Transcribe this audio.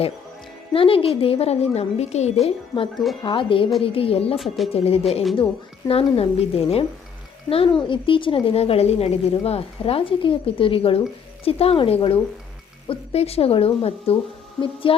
ನನಗೆ ದೇವರಲ್ಲಿ ನಂಬಿಕೆ ಇದೆ ಮತ್ತು ಆ ದೇವರಿಗೆ ಎಲ್ಲ ಸತ್ಯ ತಿಳಿದಿದೆ ಎಂದು ನಾನು ನಂಬಿದ್ದೇನೆ. ನಾನು ಇತ್ತೀಚಿನ ದಿನಗಳಲ್ಲಿ ನಡೆದಿರುವ ರಾಜಕೀಯ ಪಿತೂರಿಗಳು, ಚಿತಾವಣೆಗಳು, ಉತ್ಪ್ರೇಕ್ಷೆಗಳು ಮತ್ತು ಮಿಥ್ಯಾ.